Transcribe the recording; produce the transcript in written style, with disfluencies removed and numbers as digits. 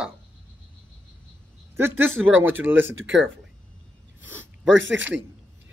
This is what I want you to listen to carefully. Verse 16.